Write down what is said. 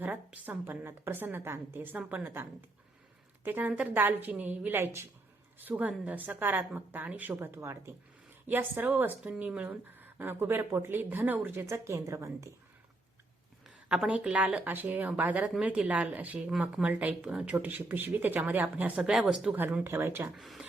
घरात प्रसन्नता आणते, संपन्नता आणते. त्याच्यानंतर दालचिनी, विलायची, सुगंध, सकारात्मकता आणि शुभत्व वाढते. या सर्व वस्तूंनी मिळून कुबेर पोटली धन ऊर्जेचं केंद्र बनते. आपण एक लाल अशी बाजारात मिळते, लाल अशी मखमल टाईप छोटीशी पिशवी, त्याच्यामध्ये आपण ह्या सगळ्या वस्तू घालून ठेवायच्या.